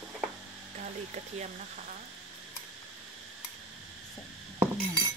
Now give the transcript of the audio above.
กาลิกกระเทียมนะคะ ใส่